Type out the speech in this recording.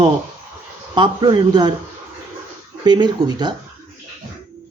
Pablo নেরুদার প্রেমের কবিতা।